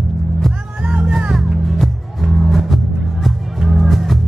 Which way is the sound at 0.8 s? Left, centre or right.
Right.